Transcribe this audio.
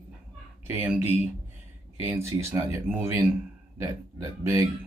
KMD, KNC is not yet moving that big.